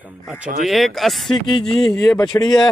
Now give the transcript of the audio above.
अच्छा जी, 1.80 की जी ये बछड़ी है।